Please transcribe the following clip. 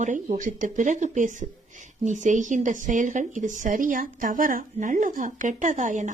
யோசித்த பிறகு பேசு. நீ செய்கின்ற செயல்கள் இது சரியா தவறா, நல்லதா கெட்டதா என.